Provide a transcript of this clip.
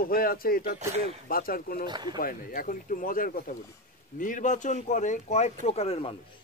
হয়ে আছে, এটার থেকে বাঁচার কোনো উপায় নেই। এখন একটু মজার কথা বলি, নির্বাচন করে কয়েক প্রকারের মানুষ।